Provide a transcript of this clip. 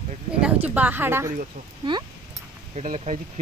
ଏଇଟା ହଉଛି ବାହାଡ଼ା। ଗଛ। ଏଇଟା ଲେଖା ହେଇଛି।